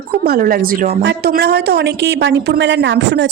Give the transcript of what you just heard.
খুব ভালো লাগছিল আমার। আর তোমরা হয়তো অনেকেই বাণীপুর মেলার নাম শুনেছো।